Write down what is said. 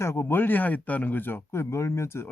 하고 멀리하였다는 거죠. 그 멀면서.